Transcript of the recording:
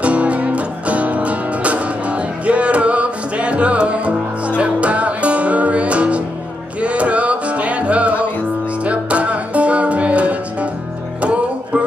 Get up, stand up, step out in courage. Get up, stand up, step out in courage. Whole world.